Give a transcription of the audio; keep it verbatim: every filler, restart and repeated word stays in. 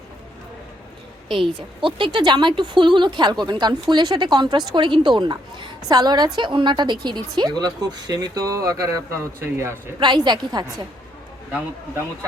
এই যে প্রত্যেকটা জামা একটু ফুলগুলো খেয়াল করবেন, কারণ ফুলের সাথে কন্ট্রাস্ট করে কিন্তু ওড়না, সালোয়ার আছে, ওড়নাটা দেখিয়ে দিচ্ছি। এগুলা খুব সীমিত আকারে আপনার হচ্ছে ইয়ে আসে। প্রাইস একই থাকছে। দাম দাম হচ্ছে।